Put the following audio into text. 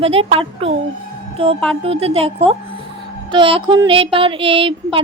Part 2। তো part 2-তে দেখো, তো এখন এই।